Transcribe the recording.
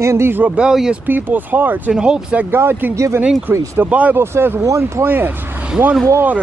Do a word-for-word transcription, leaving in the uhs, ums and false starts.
In these rebellious people's hearts in hopes that God can give an increase. The Bible says one plants, one waters.